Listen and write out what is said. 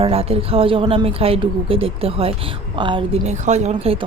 রাতের খাওয়া যখন আমি খাই ডুগুকে দেখতে হয়, আর দিনের খাওয়া যখন খাই।